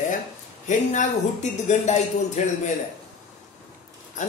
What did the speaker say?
ಹೆಣ್ಣಾಗಿ ಹುಟ್ಟಿದ್ದು ಗಂಡಾಯಿತು ಅಂತ ಹೇಳಿದ ಮೇಲೆ.